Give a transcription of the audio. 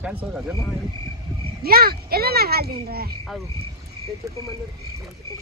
Yeah ఏదైనా కాదు. ఆగు.